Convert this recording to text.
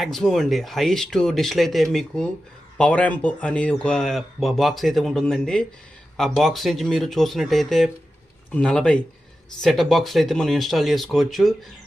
Maximum అండి highest డిష్లు అయితే మీకు పవర్ యాంప్ అని ఒక బాక్స్ అయితే ఉంటుందండి. ఆ బాక్స్ నుంచి మీరు చూసినట్టయితే 40 సెటప్ బాక్స్లు అయితే మనం ఇన్స్టాల్ చేసుకోవచ్చు.